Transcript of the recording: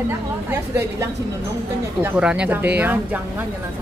Dia sudah bilang si Nunung kan, dia bilang, Ukurannya gede ya. Jangan, jangan.